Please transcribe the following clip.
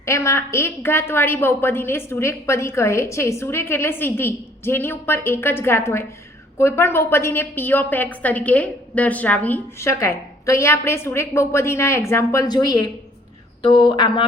એમાં એક ઘાતવાળી બહુપદીને સુરેખપદી કહે છે. સુરેખ એટલે સીધી, જેની ઉપર એક જ ઘાત હોય. કોઈપણ બહુપદીને પી ઓફ એક્સ તરીકે દર્શાવી શકાય. તો અહીંયા આપણે સુરેખ બહુપદીના એક્ઝામ્પલ જોઈએ તો આમાં.